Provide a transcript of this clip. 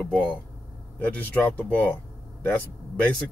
The ball. Y'all just dropped the ball. That's basically.